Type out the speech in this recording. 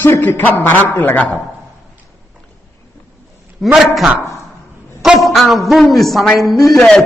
Shirki ka maran in laga rabo. Marka qof aan dulmi samayn miyaa?